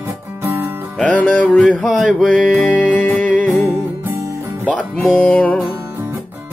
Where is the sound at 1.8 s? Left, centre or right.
Centre.